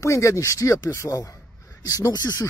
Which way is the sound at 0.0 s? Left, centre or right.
Left.